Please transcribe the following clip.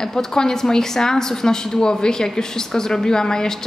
Pod koniec moich seansów nosidłowych, jak już wszystko zrobiłam, a jeszcze